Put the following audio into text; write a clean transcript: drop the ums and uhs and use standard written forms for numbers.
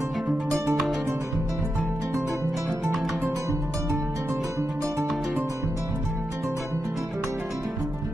(no speech)